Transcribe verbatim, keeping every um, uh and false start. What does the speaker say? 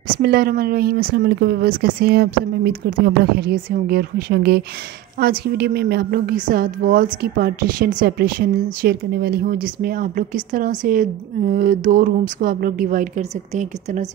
बिस्मिल्लाहिर्रहमानिर्रहीम। अस्सलाम वालेकुम व्यूअर्स, कैसे हैं आप सब? मैं उम्मीद करती हूँ आप लोग खैरियत से होंगे और खुश होंगे। आज की वीडियो में मैं आप लोगों के साथ वॉल्स की partition separation share करने वाली हूँ, जिसमें आप लोग किस तरह से दो रूम्स को आप लोग डिवाइड कर सकते हैं, किस तरह से।